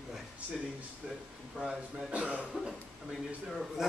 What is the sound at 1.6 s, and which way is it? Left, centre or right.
Speech, centre.